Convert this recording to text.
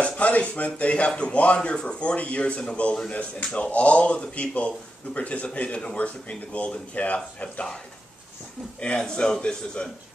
As punishment, they have to wander for 40 years in the wilderness until all of the people who participated in worshiping the golden calf have died. And so this is a